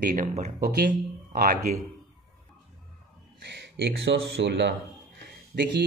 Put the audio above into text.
D number. Okay, आगे 116 देखिए।